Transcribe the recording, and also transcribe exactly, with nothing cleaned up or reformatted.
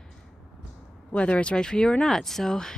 whether it's right for you or not. So.